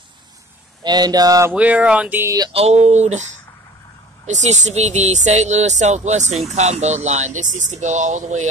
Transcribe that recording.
And we're on the old, this used to be the St. Louis Southwestern Cottonbelt line. This used to go all the way